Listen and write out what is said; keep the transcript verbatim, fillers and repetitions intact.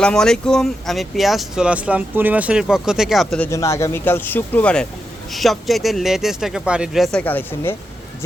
আসসালামু আলাইকুম, আমি পিয়াস চলে আসলাম পূর্ণিমা শাড়ির পক্ষ থেকে আপনাদের জন্য আগামীকাল শুক্রবারের সবচাইতে লেটেস্ট একটা পার্টি ড্রেসের কালেকশন নিয়ে।